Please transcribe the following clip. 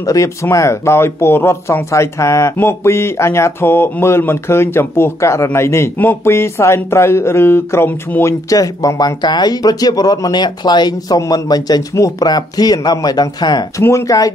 រាបស្មើ ដោយពលរដ្ឋសង្ស័យថាមកពីអាជ្ញាធរមើលមិនឃើញចំពោះករណីនេះ មកពីសែនត្រូវឬក្រុមឈ្មួញចេះបងបាំងកាយ។ ប្រជាពលរដ្ឋម្នាក់ថ្លែងសុំមិនបញ្ចេញឈ្មោះប្រាប់ TNM ឲ្យដឹងថា ឈ្មួញកាយ